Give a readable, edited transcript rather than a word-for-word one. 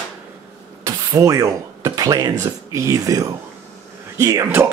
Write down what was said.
To foil the plans of evil. Yeah, I'm talking.